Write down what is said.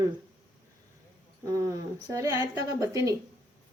ಹ್ಞೂ, ಸರಿ ಆಯ್ತು ತಗೋ, ಬರ್ತೀನಿ.